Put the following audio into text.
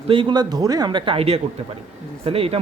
তো এইগুলো ধরে আমরা একটা আইডিয়া করতে পারি। তাহলে এটা।